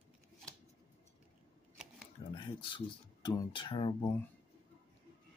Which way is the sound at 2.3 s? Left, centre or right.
Centre.